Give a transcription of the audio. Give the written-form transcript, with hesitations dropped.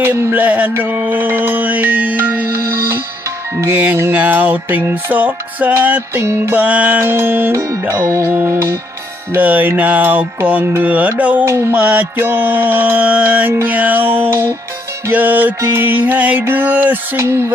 Đêm lẻ loi, nghẹn ngào tình xót xa tình ban đầu, lời nào còn nữa đâu mà cho nhau. Giờ thì hai đứa sinh.